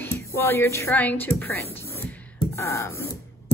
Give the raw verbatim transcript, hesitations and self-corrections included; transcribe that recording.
While you're trying to print. Um,